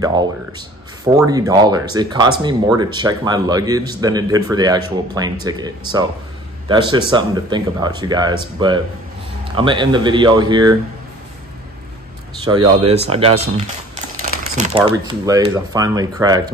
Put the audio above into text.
$40. It cost me more to check my luggage than it did for the actual plane ticket. So that's just something to think about, you guys. But I'm gonna end the video here. Show y'all this. I got some barbecue Lay's. I finally cracked.